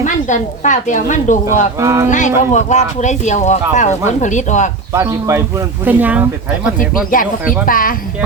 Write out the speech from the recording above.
มันกันป้าไปเอามันดงออกนายเขาบอกว่าผู้ใดเสียออกป้าเอาผลผลิตออก ป้าสิไปผู้นั้นผู้นี้ เป็นหยัง ไปไถมัน เขาสิปิดย่านเขาปิดป่า